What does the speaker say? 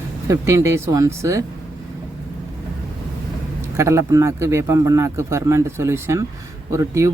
15 days once கடலை புண்ணாக்கு, வேப்பம் புண்ணாக்கு ஃபர்மெண்ட் சொல்யூஷன் ஒரு டியூப்.